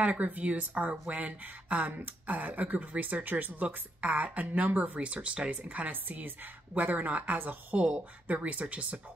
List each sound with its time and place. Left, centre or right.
0.0 s speech: right
4.9 s speech: right
5.9 s a woman's voice: right